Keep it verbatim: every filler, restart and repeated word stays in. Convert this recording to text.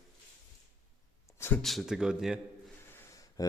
Trzy tygodnie.